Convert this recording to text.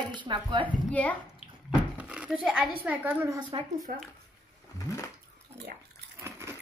Det smager godt. Ja. Du siger, at det smager godt, når du har smagt den før. Ja.